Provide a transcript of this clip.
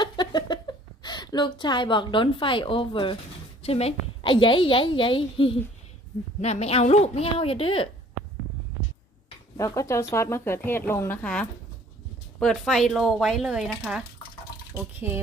ลูกชายบอก don't fight over ใช่ไหมไอ้ใหญ่ใหญ่ใหญ่น่ะไม่เอาลูกไม่เอาอย่าดื้อ เราก็จะซอสมะเขือเทศลงนะคะ เปิดไฟ low ไว้เลยนะคะ โอเค